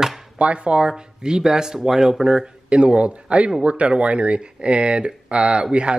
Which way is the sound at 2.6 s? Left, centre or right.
Right.